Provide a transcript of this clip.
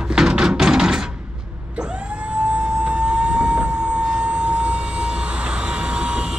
(no speech)